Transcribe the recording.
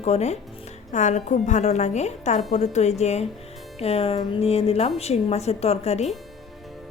করে আর খুব ভালো লাগে। তারপরে তো এই যে নিয়ে নিলাম শিং মাছের তরকারি।